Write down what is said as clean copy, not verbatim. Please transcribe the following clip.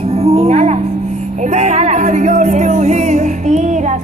Inhalas, exhalas, tiras.